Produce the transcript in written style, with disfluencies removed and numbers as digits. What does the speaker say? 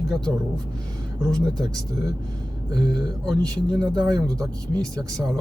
Nawigatorów, różne teksty. Oni się nie nadają do takich miejsc jak salon.